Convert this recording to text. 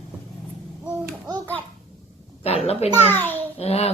กัด กัดแล้วเป็นไง เออ